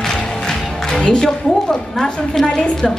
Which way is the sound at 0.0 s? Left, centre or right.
Centre.